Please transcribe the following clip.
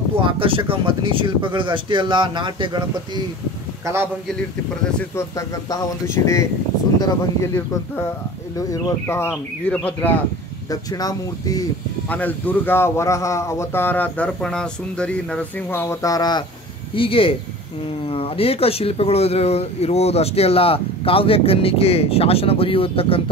ಮತ್ತು ಆಕರ್ಷಕ ಮದನಿ ಶಿಲ್ಪಗಳಿಗೆ ಅಷ್ಟೇ ಅಲ್ಲ, ನಾಟ್ಯ ಗಣಪತಿ ಕಲಾಭಂಗಿಯಲ್ಲಿ ಪ್ರದರ್ಶಿಸುವಂತಕ್ಕಂತಹ ಒಂದು ಶಿಲೆ, ಸುಂದರ ಭಂಗಿಯಲ್ಲಿ ಇರುವಂತಹ ವೀರಭದ್ರ, ದಕ್ಷಿಣಾಮೂರ್ತಿ, ಆಮೇಲೆ ದುರ್ಗಾ, ವರಹ ಅವತಾರ, ದರ್ಪಣ, ಸುಂದರಿ, ನರಸಿಂಹ ಅವತಾರ, ಹೀಗೆ ಅನೇಕ ಶಿಲ್ಪಗಳು ಇರುವುದು ಅಷ್ಟೇ ಅಲ್ಲ, ಕಾವ್ಯ ಕನ್ನಿಕೆ, ಶಾಸನ ಬರೆಯತಕ್ಕಂಥ.